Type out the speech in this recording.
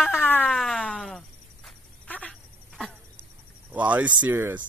Wow, this is serious.